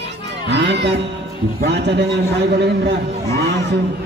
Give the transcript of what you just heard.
Angkat, dibaca dengan baik oleh Indra, langsung.